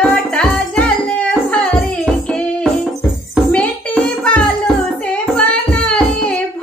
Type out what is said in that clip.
लोटा जल भर के, मिट्टी बालू से बनाए।